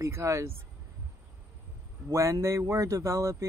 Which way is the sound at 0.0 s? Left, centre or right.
Right.